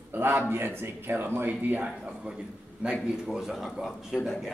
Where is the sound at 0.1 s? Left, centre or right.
Right.